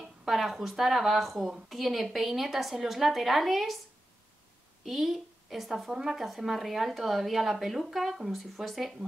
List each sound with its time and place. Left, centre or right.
0.0 s a woman's voice: centre
4.8 s a woman's voice: centre